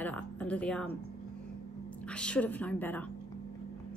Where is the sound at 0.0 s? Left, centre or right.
Centre.